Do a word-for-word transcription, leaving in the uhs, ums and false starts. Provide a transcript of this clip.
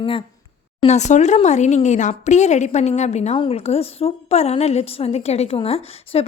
நான் சொல்கிற மாதிரி நீங்கள் இதை அப்படியே ரெடி பண்ணிங்க அப்படின்னா உங்களுக்கு சூப்பரான லிப்ஸ் வந்து கிடைக்குங்க. ஸோ.